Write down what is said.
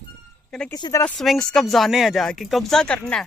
कहते किसी तरह स्विंग्स कब्जाने हैं, जाके कब्जा करना है।